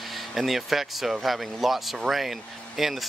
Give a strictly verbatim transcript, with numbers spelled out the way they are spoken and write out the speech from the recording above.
And the effects of having lots of rain in the